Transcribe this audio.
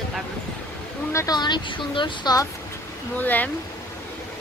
পারবেন। ওড়নাটা অনেক সুন্দর, সফট, মোলায়েম।